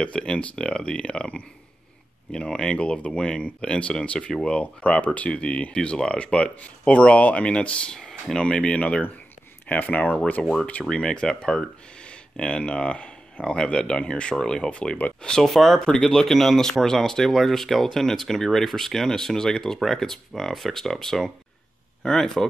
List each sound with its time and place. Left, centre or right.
0.0 s speech: left
4.6 s speech: left
7.9 s speech: centre
8.4 s speech: left
9.7 s speech: left
10.4 s speech: centre
15.4 s speech: centre
15.8 s speech: centre